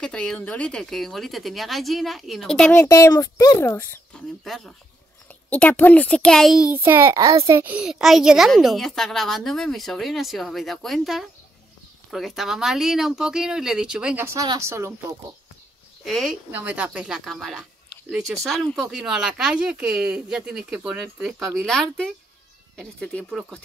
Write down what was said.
Que trajeron de Olite, que en Olite tenía gallina y nos Y también tenemos perros. También perros. Y tampoco no sé qué ahí se hace ahí llorando. La niña está grabándome, mi sobrina, si os habéis dado cuenta, porque estaba malina un poquito y le he dicho: venga, sal solo un poco. ¿Eh? No me tapes la cámara. Le he dicho: sal un poquito a la calle, que ya tienes que ponerte, despabilarte. En este tiempo los